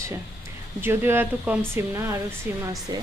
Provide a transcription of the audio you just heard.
যদিও এত কম সিম না, আরও সিম আছে।